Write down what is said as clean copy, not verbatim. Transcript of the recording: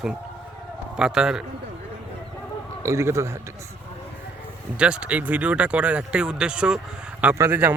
পাতার ওইদিকে তো জাস্ট এই ভিডিওটা করার একটাই উদ্দেশ্য, আপনাদের যে।